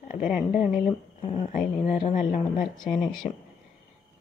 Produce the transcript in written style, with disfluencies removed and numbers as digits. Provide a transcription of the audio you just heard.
അപ്പോൾ രണ്ട് കണ്ണിലും ഐലൈനർ നല്ലോണം വരച്ചതിന് ശേഷം.